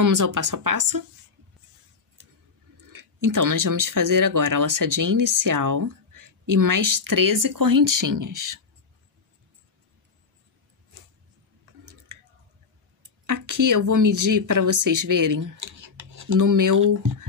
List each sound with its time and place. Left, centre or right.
0.0 s speech: right
2.9 s speech: right
12.1 s a sound: right
13.3 s speech: right